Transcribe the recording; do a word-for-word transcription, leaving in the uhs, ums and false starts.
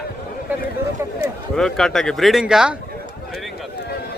కట్టకి బ్రీడింగా?